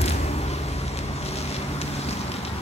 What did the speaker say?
(no speech)